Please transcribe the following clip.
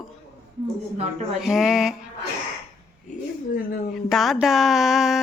হ্যাঁ দাদা।